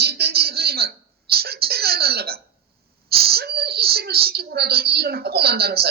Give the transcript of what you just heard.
뺀질 거리면 철퇴가 날라가. 죽는 희생을 시키고라도 이 일은 하고 만다는 사실.